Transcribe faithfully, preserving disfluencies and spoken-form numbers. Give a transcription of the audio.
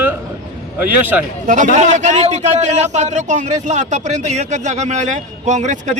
यश आहे. दादा, विरोधकांनी टीका केल्या, मात्र काँग्रेसला आतापर्यंत एकच जागा मिळाली आहे. काँग्रेस कधी